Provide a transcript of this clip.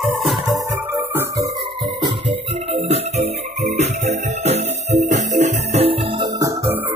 (no speech)